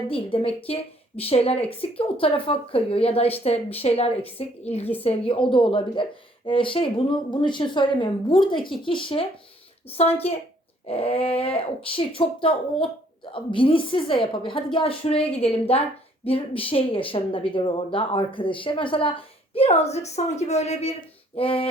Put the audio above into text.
Değil. Demek ki bir şeyler eksik ki o tarafa kayıyor ya da işte bir şeyler eksik, ilgi, sevgi o da olabilir. Bunun için söylemiyorum. Buradaki kişi sanki o kişi çok da o bilinçsiz de yapabilir. Hadi gel şuraya gidelim der, bir şey yaşanabilir orada arkadaşı. Mesela birazcık sanki böyle bir